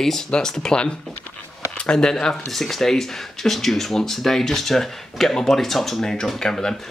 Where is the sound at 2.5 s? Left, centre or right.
Centre.